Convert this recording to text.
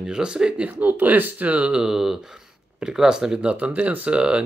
Ниже средних. Ну, то есть, прекрасно видна тенденция.